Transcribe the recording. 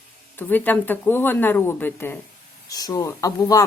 То ви там такого наробите, що або вам.